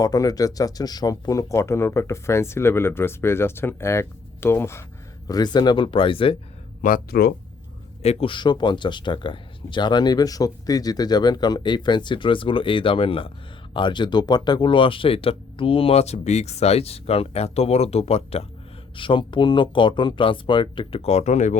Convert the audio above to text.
কটনের ড্রেস চাচ্ছেন, সম্পূর্ণ কটনের উপর একটা ফ্যান্সি লেভেলের ড্রেস পেয়ে যাচ্ছেন একদম রিজনেবল প্রাইসে, মাত্র 2150 টাকায়। যারা নেবেন সত্যিই জিতে যাবেন, কারণ এই ফ্যান্সি ড্রেসগুলো এই দামের না। আর যে দোপাট্টাগুলো আসছে এটা too much big size, কারণ এত বড় দোপাট্টা, সম্পূর্ণ কটন, ট্রান্সপারেন্ট একটি কটন এবং